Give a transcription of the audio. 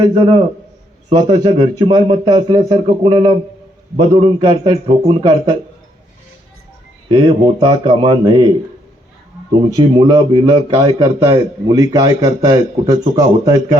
जण स्वतःच्या घरची मालमत्ता असल्यासारखं कोणाला बदडून काढतायत, ठोकून काढतायत. हे होता कामा नये. तुमची मुलं बिलं काय करतायत, मुली काय करतायत, कुठं चुका होतायत का?